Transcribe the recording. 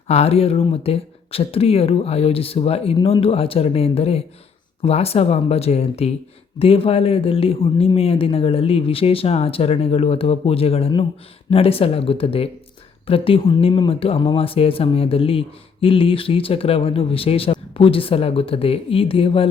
ಆರ್ಯರು ಮತ್ತು ಕ್ಷತ್ರಿಯರು ಆಯೋಜಿಸುವ ಇನ್ನೊಂದು ಆಚರಣೆ ಎಂದರೆ ವಾಸವಾಂಬ ಜಯಂತಿ. ದೇವಾಲಯದಲ್ಲಿ ಹುಣ್ಣಿಮೆಯ ದಿನಗಳಲ್ಲಿ ವಿಶೇಷ ಆಚರಣೆಗಳು ಅಥವಾ ಪೂಜೆಗಳನ್ನು ನಡೆಸಲಾಗುತ್ತದೆ. ಪ್ರತಿ ಹುಣ್ಣಿಮೆ ಮತ್ತು ಅಮಾವಾಸ್ಯೆಯ ಸಮಯದಲ್ಲಿ ಇಲ್ಲಿ ಶ್ರೀಚಕ್ರವನ್ನು ವಿಶೇಷ ಪೂಜಿಸಲಾಗುತ್ತದೆ. ಈ ದೇವಾಲಯ.